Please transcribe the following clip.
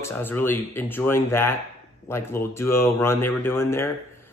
I was really enjoying that like little duo run they were doing there.